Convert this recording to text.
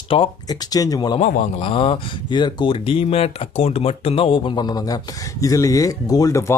Stock exchange மூலமாக வாங்கலாம். இதற்கு ஒரு டிமேட் அக்கௌண்ட் மட்டும்தான் ஓப்பன் பண்ணணுங்க. இதுலேயே கோல்டு.